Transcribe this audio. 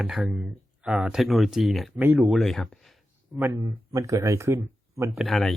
ทาง เทคโนโลยีเนี่ยไม่รู้เลยครับ มันเกิดอะไรขึ้น มันเป็นอะไร